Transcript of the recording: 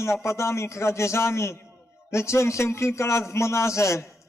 Napadami, kradzieżami. Leczyłem się kilka lat w Monarze.